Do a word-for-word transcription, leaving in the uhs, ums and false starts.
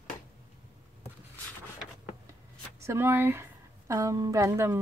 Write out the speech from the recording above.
Some more um, random.